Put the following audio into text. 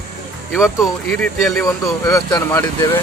ಇವತ್ತು ಈ ರೀತಿಯಲ್ಲಿ ಒಂದು ವ್ಯವಸ್ಥೆಯನ್ನು ಮಾಡಿದ್ದೇವೆ.